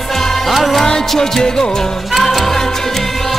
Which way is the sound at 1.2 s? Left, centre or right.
Centre.